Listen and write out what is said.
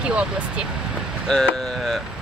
Області?